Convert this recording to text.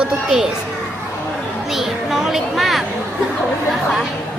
ตุเกส นี่น้องเล็กมาก นะคะ